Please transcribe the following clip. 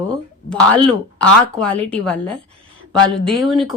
వాళ్ళు ఆ క్వాలిటీ వల్ల వాళ్ళు దేవుని.